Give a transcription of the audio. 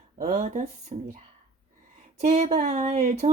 얻었습니다. 제발.